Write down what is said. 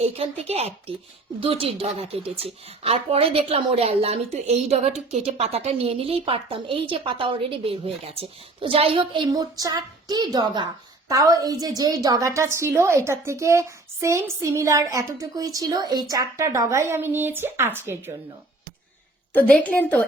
এইখান থেকে একটি, দুটির ডগা কেটেছি। আর পরে দেখলাম ওরে আল্লাহ, আমি তো এই ডগাটুকু কেটে পাতাটা নিয়ে নিলেই পারতাম, এই যে পাতা অলরেডি বের হয়ে গেছে। তো যাই হোক, এই মোট চারটি ডগা, তাও এই যে যেই ডগাটা ছিল এটার থেকে সেম সিমিলার এতটুকুই ছিল, এই চারটা ডগাই আমি নিয়েছি আজকের জন্য। তো দেখলেন তো।